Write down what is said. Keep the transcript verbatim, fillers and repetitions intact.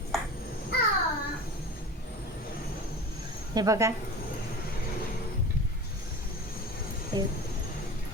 हे बघा. हे.